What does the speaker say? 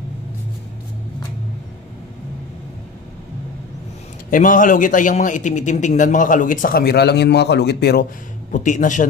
Eh mga kalugit, ay ang mga itim-itim tingnan mga kalugit sa kamera lang yun mga kalugit, pero puti na siya.